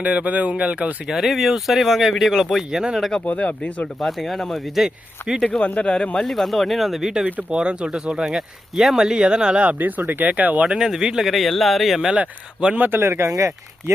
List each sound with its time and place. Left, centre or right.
0.0 s speech: right
1.0 s speech: centre
3.2 s speech: left
4.0 s speech: centre
5.5 s speech: left
6.2 s speech: centre
7.3 s speech: right
7.6 s speech: centre
9.6 s speech: right
10.7 s speech: centre
12.1 s speech: right
12.7 s speech: right
13.0 s speech: right